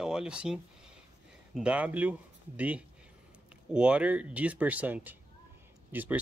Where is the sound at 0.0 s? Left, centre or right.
Centre.